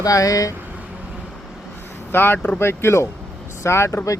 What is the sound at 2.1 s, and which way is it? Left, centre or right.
Speech, left.